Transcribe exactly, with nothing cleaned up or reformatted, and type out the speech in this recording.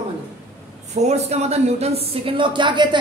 Force का मतलब Newton second law क्या कहता है?